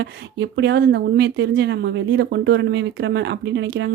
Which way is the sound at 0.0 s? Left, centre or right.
Right.